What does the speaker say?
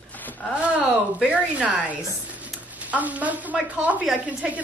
Oh, very nice. A mug for my coffee I can take in.